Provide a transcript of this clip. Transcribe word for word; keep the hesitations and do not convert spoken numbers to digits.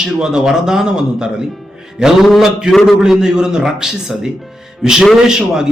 ಆಶೀರ್ವಾದ ವರದಾನವನ್ನು ತರಲಿ. ಎಲ್ಲ ಕೇಡುಗಳಿಂದ ಇವರನ್ನು ರಕ್ಷಿಸಲಿ. ವಿಶೇಷವಾಗಿ.